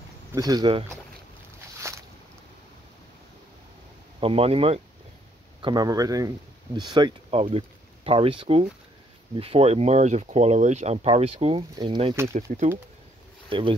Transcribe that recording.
This is a monument commemorating the site of the parish school before it merged with Coleridge and Parish School in 1952. It was